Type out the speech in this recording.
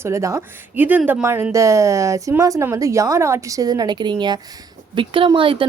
சொல்லுதான். இது இந்த சிம்மாசனம் வந்து யார் ஆட்சி செய்ததுன்னு நினைக்கிறீங்க? விக்ரமாதித்தன்.